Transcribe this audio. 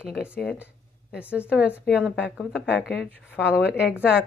Can you guys see it? This is the recipe on the back of the package. Follow it exactly.